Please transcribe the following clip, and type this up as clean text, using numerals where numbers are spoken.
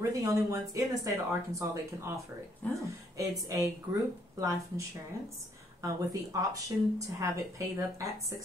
We're the only ones in the state of Arkansas that can offer it. Oh. It's a group life insurance with the option to have it paid up at